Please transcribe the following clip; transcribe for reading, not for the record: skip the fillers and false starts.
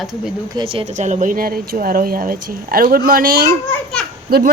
માથું બી દુખે છે, તો ચાલો બન્યા રહેજો. આરોહી આવે છે. આરો, good morning, good.